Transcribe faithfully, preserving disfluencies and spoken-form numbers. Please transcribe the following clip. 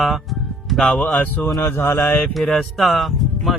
गाव असून झालाय फिरस्ता.